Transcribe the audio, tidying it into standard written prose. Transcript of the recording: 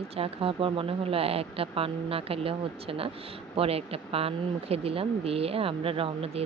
চা খাওয়ার পর মনে হলো একটা পান না খাইলে হচ্ছে না। পরে একটা পান মুখে দিলাম, দিয়ে আমরা রওনা দিয়ে।